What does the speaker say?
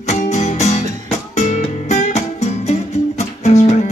That's right.